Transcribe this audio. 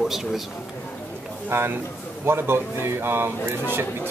Sports tourism. And what about the relationship